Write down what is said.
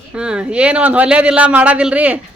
ಏನು ಒಂದು ಹೊಲಿಯೋದಿಲ್ಲ ಮಾಡೋದಿಲ್ರಿ.